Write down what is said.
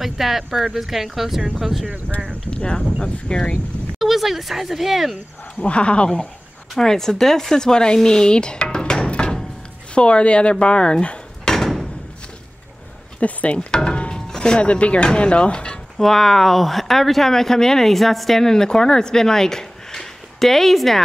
That bird was getting closer and closer to the ground. Yeah, that's scary. It was like the size of him. Wow. All right, so this is what I need for the other barn. This thing. It's going to have the bigger handle. Wow. Every time I come in and he's not standing in the corner, it's been like days now.